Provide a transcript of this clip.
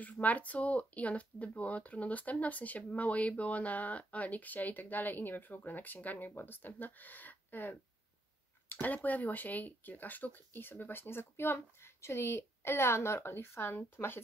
Już w marcu i ona wtedy była trudno dostępna, w sensie mało jej było na OLX-ie i tak dalej i nie wiem, czy w ogóle na księgarniach była dostępna. Ale pojawiło się jej kilka sztuk i sobie właśnie zakupiłam, czyli Eleanor Oliphant ma się.